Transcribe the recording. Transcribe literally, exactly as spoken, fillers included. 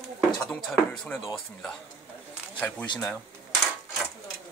자동차 휠을 손에 넣었습니다. 잘 보이시나요? 어.